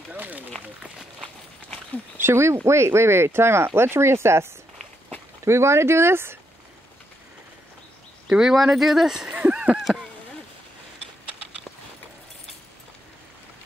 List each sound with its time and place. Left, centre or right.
0.1 s run: right
2.2 s speech: right
8.3 s speech: centre
9.3 s a sound: right